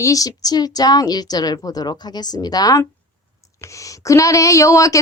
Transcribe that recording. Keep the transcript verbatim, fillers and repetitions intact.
이십칠 장 일 절을 보도록 하겠습니다. 그날에 여호와께서